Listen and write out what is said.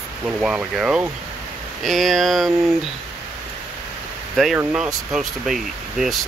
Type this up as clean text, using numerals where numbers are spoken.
A little while ago, and they are not supposed to be this